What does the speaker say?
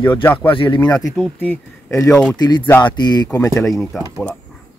Li ho già quasi eliminati tutti e li ho utilizzati come telaini trappola.